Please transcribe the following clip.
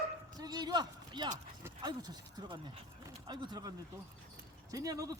슬기 이리 와. 야, 아이고 저 새끼 들어갔네. 아이고 들어갔네 또. 제니야 너도.